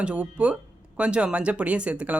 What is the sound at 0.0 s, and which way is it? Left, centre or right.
Speech, right.